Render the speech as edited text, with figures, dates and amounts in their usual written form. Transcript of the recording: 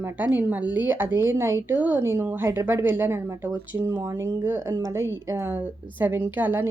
నేను మళ్ళీ అదే నైట్ నేను హైదరాబాద్ వెళ్ళాను అనమాట. వచ్చిన మార్నింగ్ అనమాట 7కి అలా.